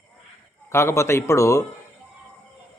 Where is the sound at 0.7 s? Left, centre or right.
Left.